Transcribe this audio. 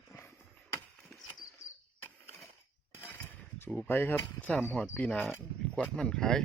สู้ไปครับ ซ้ำฮอดปีหน้า กวาดมันขาย